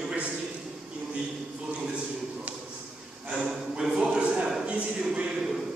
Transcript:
Heuristic in the voting decision process. And when voters have easily available